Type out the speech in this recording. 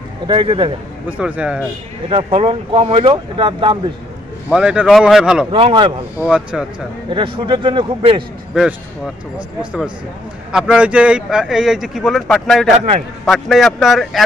এটা এই যে দেখেন, বুঝতে পারছি। হ্যাঁ হ্যাঁ। এটা ফলন কম হইলো, এটার দাম বেশি। মানে এটা রং হয় ভালো, রং হয় ভালো। ও আচ্ছা আচ্ছা। এটা শুটের জন্য খুব বেস্ট। বেস্ট। ও আচ্ছা, বুঝতে পারছি। আপনার ওই যে এই যে কি বলেন পাটনা, এটা পাটনাই। পাটনাই আপনার।